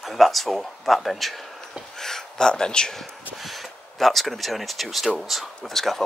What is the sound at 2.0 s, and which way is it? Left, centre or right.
Speech, centre.